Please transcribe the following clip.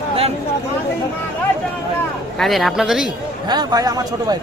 কাদের, আপনাদেরই? হ্যাঁ ভাই, আমার ছোট ভাই।